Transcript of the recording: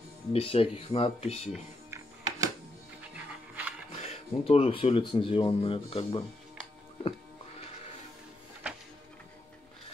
Без всяких надписей. Ну, тоже все лицензионное, это как бы.